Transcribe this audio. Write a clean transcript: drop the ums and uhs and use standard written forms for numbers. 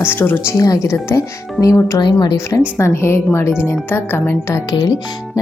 ಅಷ್ಟು ರುಚಿಯಾಗಿರುತ್ತೆ. ನೀವು ಟ್ರೈ ಮಾಡಿ ಫ್ರೆಂಡ್ಸ್. ನಾನು ಹೇಗೆ ಮಾಡಿದ್ದೀನಿ ಅಂತ ಕಮೆಂಟ್ ಹಾಕಿ ಹೇಳಿ.